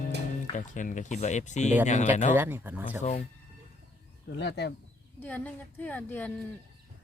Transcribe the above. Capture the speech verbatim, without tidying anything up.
มก็เขียนก็คิดว่า เอฟ ซี เดือนหนึง ยังแหละเนาะ จะเทื่อนี่เพิ่นมาส่ง ส่ง แล้วแต่ เดือนหนึงจักเทื่อเดือน